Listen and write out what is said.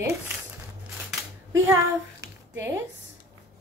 This. We have this.